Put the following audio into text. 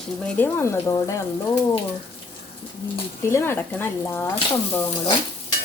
Media വന്നതോടെ അല്ലോ വീട്ടിൽ നടക്കണ എല്ലാ സംഭവങ്ങളും.